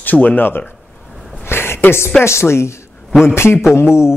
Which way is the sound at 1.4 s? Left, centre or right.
Left.